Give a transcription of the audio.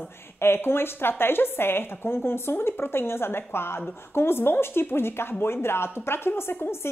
Com a estratégia certa, com o consumo de proteínas adequado, com os bons tipos de carboidrato, para que você consiga